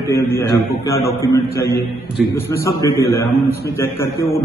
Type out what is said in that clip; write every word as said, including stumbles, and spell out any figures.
Detail दिया है आपको क्या डॉक्यूमेंट चाहिए जी। उसमें सब डिटेल है, हम उसमें चेक करके वो।